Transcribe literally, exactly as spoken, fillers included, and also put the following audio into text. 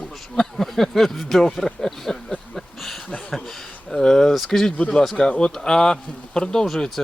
Добре. Е, Скажіть, будь ласка, от а продовжується